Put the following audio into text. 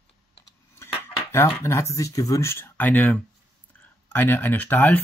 Ja, dann hat sie sich gewünscht eine Stahl.